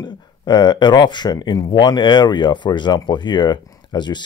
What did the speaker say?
Eruption in one area, for example here, as you see.